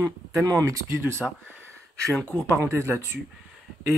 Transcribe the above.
Tellement à m'excuser de ça. Je fais un court parenthèse là-dessus. Et